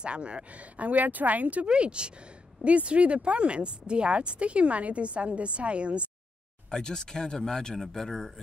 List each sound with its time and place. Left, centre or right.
0.0 s speech: right
1.7 s speech: right
6.7 s speech: centre